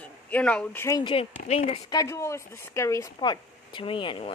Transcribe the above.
You know, changing the schedule is the scariest part to me anyway.